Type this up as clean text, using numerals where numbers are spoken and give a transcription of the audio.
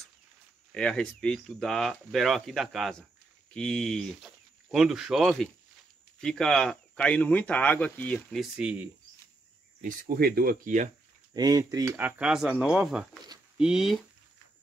É a respeito da beiral aqui da casa, que quando chove fica caindo muita água aqui nesse corredor aqui, ó, entre a casa nova e